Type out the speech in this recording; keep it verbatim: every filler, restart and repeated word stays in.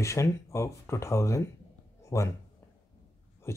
Of two thousand one.